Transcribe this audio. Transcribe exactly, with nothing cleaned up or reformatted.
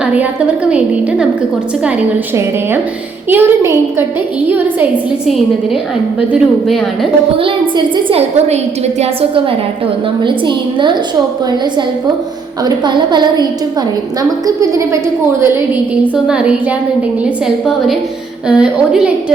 അറിയാത്തവർക്ക് വേണ്ടിയിട്ട് നമുക്ക് കുറച്ച് കാര്യങ്ങൾ ഷെയർ ചെയ്യാം. ഈ ഒരു നെയിം കട്ട് ഈ ഒരു സൈസിൽ ചെയ്യുന്നതിന് അൻപത് രൂപയാണ്. ഷോപ്പുകളനുസരിച്ച് ചിലപ്പോൾ റേറ്റ് വ്യത്യാസമൊക്കെ വരാട്ടോ. നമ്മൾ ചെയ്യുന്ന ഷോപ്പുകളിൽ ചിലപ്പോൾ അവർ പല പല റേറ്റും പറയും. നമുക്കിപ്പോൾ ഇതിനെപ്പറ്റി കൂടുതൽ ഡീറ്റെയിൽസ് ഒന്നും അറിയില്ല എന്നുണ്ടെങ്കിൽ ചിലപ്പോൾ അവർ ഒരു ലെറ്റർ.